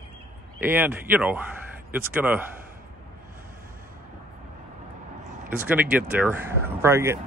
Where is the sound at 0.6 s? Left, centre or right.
Centre.